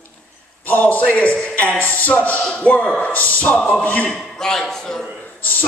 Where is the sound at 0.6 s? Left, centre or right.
Left.